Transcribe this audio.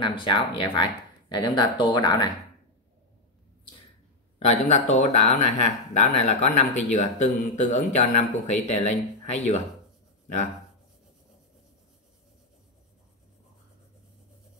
5, 6 vậy phải. Để chúng ta tô cái đảo này. Rồi chúng ta tô cái đảo này ha. Đảo này là có 5 cây dừa tương ứng cho 5 con khỉ trèo lên hái dừa. Đó.